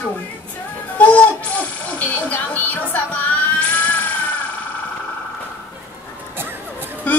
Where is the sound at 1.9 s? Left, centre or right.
Left.